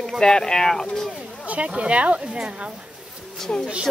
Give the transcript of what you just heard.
That out. Check it out now.